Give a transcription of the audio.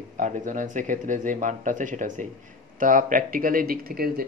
আর রেজোন্যান্সের ক্ষেত্রে যে মানটা আছে সেটা হচ্ছে এই। তা প্র্যাকটিক্যালি দিক থেকে।